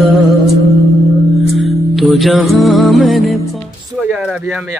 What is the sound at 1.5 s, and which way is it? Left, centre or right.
Music, centre.